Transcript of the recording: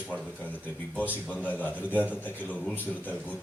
ಮಾಡಬೇಕಾಗುತ್ತೆ. ಬಿಗ್ ಬಾಸಿಗೆ ಬಂದಾಗ ಅದರದ್ದೇ ಆದಂಥ ಕೆಲವು ರೂಲ್ಸ್ ಇರ್ತವೆ. ಗೊತ್ತು.